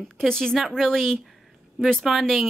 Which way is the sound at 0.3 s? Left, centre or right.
Centre.